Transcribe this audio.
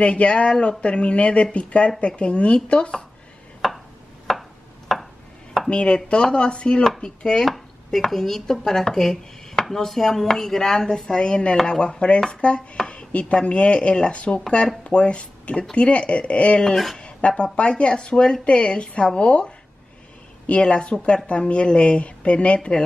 Ya lo terminé de picar pequeñitos. Mire, todo así lo piqué pequeñito para que no sea muy grandes ahí en el agua fresca. Y también el azúcar, pues le tire la papaya, suelte el sabor y el azúcar también le penetre.